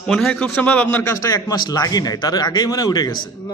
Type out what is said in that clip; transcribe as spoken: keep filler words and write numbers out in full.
মনে হয় খুব সম্ভব আপনার কাজটা এক মাস লাগি নাই, তার আগেই মনে হয় উঠে গেছে।